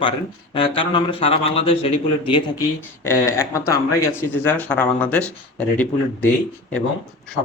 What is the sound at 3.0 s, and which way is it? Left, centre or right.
Speech, centre.